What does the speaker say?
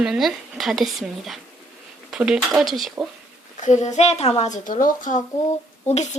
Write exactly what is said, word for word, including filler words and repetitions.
하면은 다 됐습니다. 불을 꺼주시고 그릇에 담아주도록 하고 오겠습니다.